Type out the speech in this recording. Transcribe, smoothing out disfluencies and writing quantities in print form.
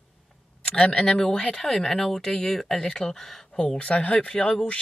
And then we will head home and I will do you a little haul. So hopefully I will